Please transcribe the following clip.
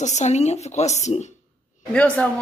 A salinha ficou assim. Meus amores.